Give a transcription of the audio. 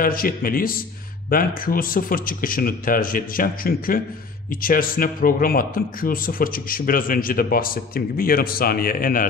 Tercih etmeliyiz. Ben Q0 çıkışını tercih edeceğim. Çünkü içerisine program attım. Q0 çıkışı biraz önce de bahsettiğim gibi yarım saniye enerji.